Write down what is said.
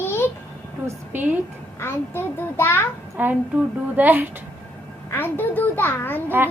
To speak. And to do that. And to do that. And to do that. And to